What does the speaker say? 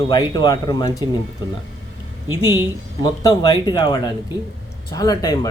White water మంచి నింపుతున్నా. ఇది మొత్తం వైట్ కావడానికి చాలా టైం.